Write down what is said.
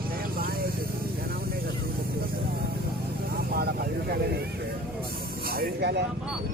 10 నిమిషాలే. 10 నిమిషాలే.